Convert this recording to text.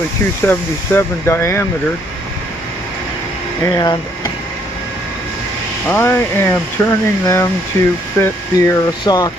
277 diameter, and I am turning them to fit the Arisaka.